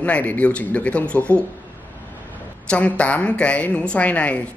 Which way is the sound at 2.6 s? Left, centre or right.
Centre.